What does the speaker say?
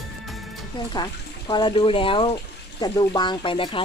เพื่อนคะพอเราดูแล้วจะดูบางไปนะคะ